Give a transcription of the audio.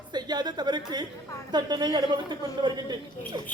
செய்யாத தவறுக்கு தண்டனை அனுபவித்துக் கொண்டு வருகின்றேன்.